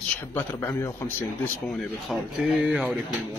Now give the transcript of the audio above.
حبات 450 disponible خاوتي. هاوليك les.